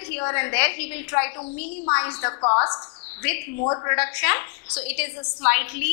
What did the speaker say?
Here and there he will try to minimize the cost with more production. So it is a slightly